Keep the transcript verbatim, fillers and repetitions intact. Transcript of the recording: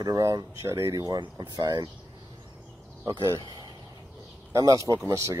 Around, shot eighty-one. I'm fine. Okay. I'm not smoking my cigarette.